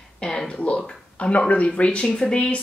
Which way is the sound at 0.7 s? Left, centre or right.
Left.